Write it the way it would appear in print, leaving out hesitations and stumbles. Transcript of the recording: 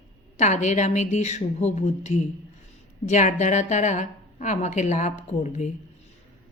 তাদের আমি দিই শুভ বুদ্ধি, যার দ্বারা তারা আমাকে লাভ করবে।